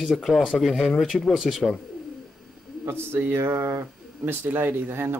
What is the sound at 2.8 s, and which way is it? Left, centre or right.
Speech, right.